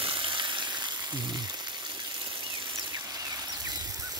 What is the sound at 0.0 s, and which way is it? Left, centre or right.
Frying, right.